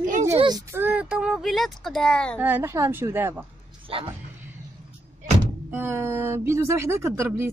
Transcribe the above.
كاين جوج طوموبيلات قدام. لا حنا غنمشيو دابا. سلامة. بيدوزه وحده كضرب لي.